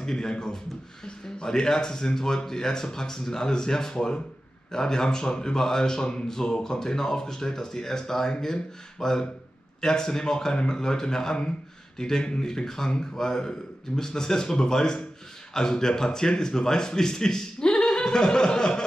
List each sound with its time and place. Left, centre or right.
0.0 s speech: centre